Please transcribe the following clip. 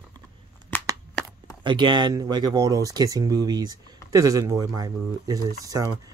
Again, like of all those kissing movies, this isn't really my movie. This is some.